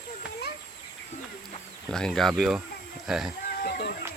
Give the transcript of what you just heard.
Laking gabi oh.